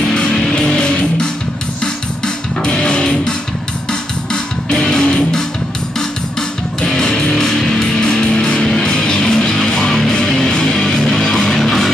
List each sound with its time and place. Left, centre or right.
0.3 s music: centre
0.6 s music: centre
6.8 s music: centre